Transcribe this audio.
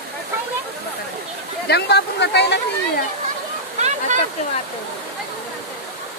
जंगु बापुन बताई लगी है। अच्छा, वातो।